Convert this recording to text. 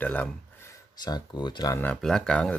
dalam saku celana belakang.